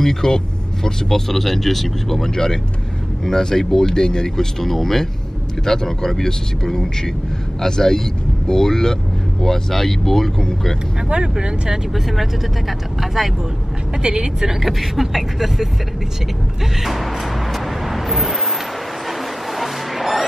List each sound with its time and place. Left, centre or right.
0.0 s speech: centre
4.6 s speech: centre
11.9 s speech: centre
14.0 s speech: right
14.6 s speech: centre
16.8 s vehicle: centre
19.0 s music: centre